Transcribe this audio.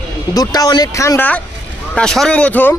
দুধটা অনেক ঠান্ডা। তা সর্বপ্রথম।